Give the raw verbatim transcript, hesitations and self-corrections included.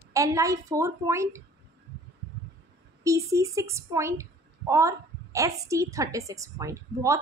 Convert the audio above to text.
L I four point, P C six point और S T thirty six point. बहुत।